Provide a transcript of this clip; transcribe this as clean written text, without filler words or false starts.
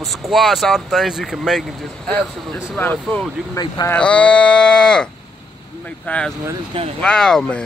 Squash, all the things you can make, and just absolutely. It's a lot of food. You can make pies with it. You can make pies with it. It's kind of wow, man.